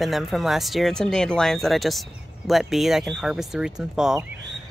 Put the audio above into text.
In them from last year, and some dandelions that I just let be that I can harvest the roots in fall.